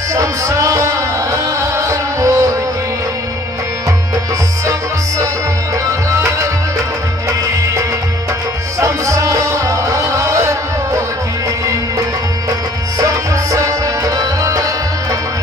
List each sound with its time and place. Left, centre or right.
0.1 s music: right
5.9 s music: right
8.7 s music: right
13.0 s music: right